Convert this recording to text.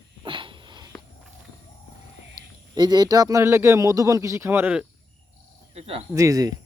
এই যে এটা আপনার লেগে মধুবন কৃষি খামারের। এটা? জি জি।